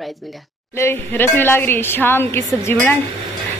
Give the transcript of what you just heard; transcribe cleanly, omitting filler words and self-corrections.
Prize मिला। ले रश्मि लाग रही है शाम की सब्जी बनाने।